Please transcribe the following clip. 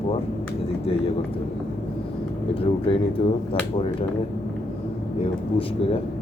পর এদিক দিয়ে ইয়ে করতে হবে, এটা উঠাই নিতে হবে, তারপর এটাকে পুশ করে।